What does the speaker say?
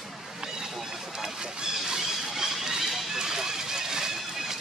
អូ សប្បាយចិត្ត។